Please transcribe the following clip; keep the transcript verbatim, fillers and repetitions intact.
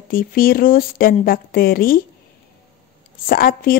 Virus dan bakteri. Saat virus